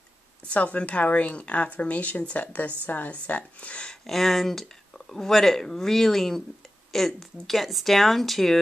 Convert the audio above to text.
Self-empowering affirmation set, this set. And what it really gets down to